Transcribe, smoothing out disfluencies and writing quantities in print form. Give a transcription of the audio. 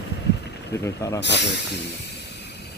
길을 따라가고 있습니다.